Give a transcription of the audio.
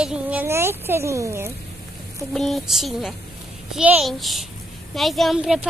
Estrelinha, né, estrelinha? Bonitinha. Gente, nós vamos preparar.